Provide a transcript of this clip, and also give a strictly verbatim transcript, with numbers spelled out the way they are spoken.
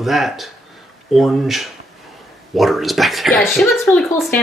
That orange water is back there. Yeah, she looks really cool standing.